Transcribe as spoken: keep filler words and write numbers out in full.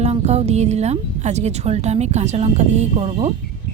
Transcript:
লঙ্কাও দিয়ে দিলাম। আজকে ঝোলটা আমি কাঁচা লঙ্কা দিয়েই করব।